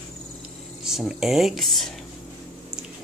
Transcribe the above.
Some eggs.